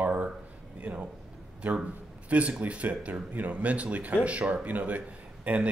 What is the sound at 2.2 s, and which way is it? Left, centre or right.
Speech, right.